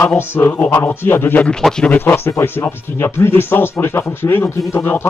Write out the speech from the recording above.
Avance au ralenti à 2,3 km/h, c'est pas excellent puisqu'il n'y a plus d'essence pour les faire fonctionner, donc limite on est en train